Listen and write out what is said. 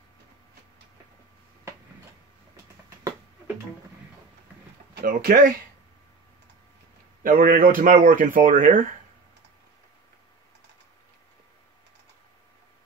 Okay. Now we're going to go to my working folder here.